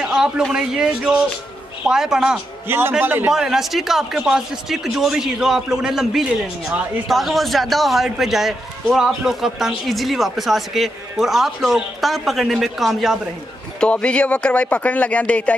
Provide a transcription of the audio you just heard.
आप लोगों ने ये जो पाइप है ना, ये लंबा लेना, स्टिक आपके पास स्टिक जो भी चीज़ हो आप लोगों ने लंबी ले लेनी है, ताकि वो ज़्यादा हाइट पे जाए और आप लोग का पतंग इजीली वापस आ सके और आप लोग पतंग पकड़ने में कामयाब रहें। तो अभी जी अबू बकर भाई पकड़ने लगे हैं, देखते हैं।